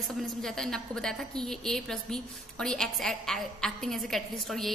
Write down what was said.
सब मैंने समझाया था, मैंने आपको बताया था कि ये A plus B और ये X acting as a catalyst और ये।